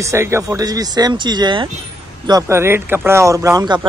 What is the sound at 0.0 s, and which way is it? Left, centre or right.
Speech, centre.